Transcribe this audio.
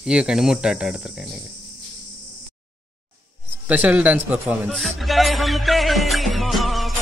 ಈಗ ಕಣಿ ಮುಟ್ಟಾಟ ಆಡ್ತಾರೆ ಕಣಿಗೆ. Special dance performance.